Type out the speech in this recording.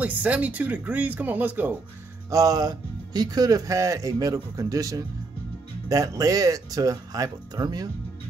Only 72 degrees? Come on, let's go. He could have had a medical condition that led to hypothermia.